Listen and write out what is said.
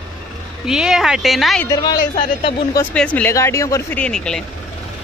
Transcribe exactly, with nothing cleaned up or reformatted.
ये हटे ना इधर वाले सारे, तब उनको स्पेस मिले गाड़ियों को और फिर ये निकले।